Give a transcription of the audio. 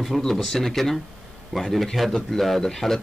المفروض لو بصينا كده، واحد يقول لك هذا ده الحالة.